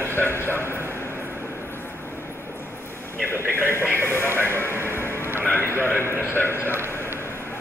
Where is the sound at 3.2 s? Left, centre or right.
Left.